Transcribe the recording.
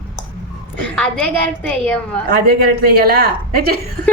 అదే కరెక్ట్ అయ్యమ్మా. అదే కరెక్ట్ వెయ్యాలా?